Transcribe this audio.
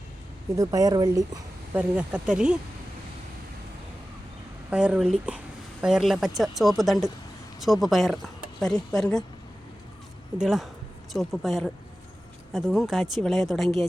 இது பயறு வள்ளி பாருங்க, கத்தரி பயறு வள்ளி. பயரில் பச்சை சோப்பு தண்டு, சோப்பு பயறு பாருங்க. இதெல்லாம் சோப்பு பயறு, அதுவும் காய்ச்சி விளைய தொடங்கியாச்சு.